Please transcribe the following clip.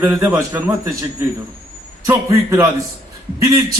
Belediye Başkanıma teşekkür ediyorum. Çok büyük bir hadis. Bir ilçe.